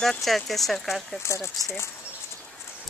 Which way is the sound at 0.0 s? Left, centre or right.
Centre.